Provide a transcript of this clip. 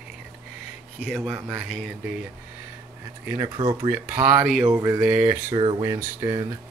You want my hand, do you? That's inappropriate potty over there, Sir Winston.